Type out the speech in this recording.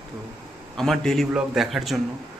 তো আমার daily blog দেখার জন্য।